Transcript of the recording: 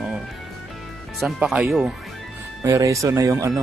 Oh. Saan pa kayo? May reso na yung ano.